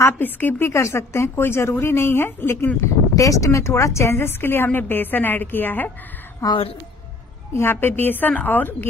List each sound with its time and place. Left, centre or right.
0.2 s speech: left
3.2 s a woman's voice: left
6.4 s a woman's voice: left
7.5 s a woman's voice: left